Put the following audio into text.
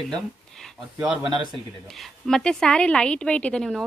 एकदम और pure Banaras silk ಇದೆ ಇದು. ಮತ್ತೆ ಸ್ಯಾರಿ ಲೈಟ್ ವೆಯ್ಟ್ ಇದೆ, ನೀವು.